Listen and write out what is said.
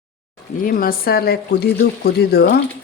ಈ ಮಸಾಲೆ ಕುದಿದು ಕುದಿದು.